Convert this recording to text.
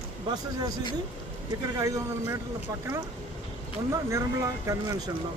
బస చేసేది ఇక్కడికి 500 మీటర్ల పక్కన ఉన్న నిర్మలా కన్వెన్షన్లో.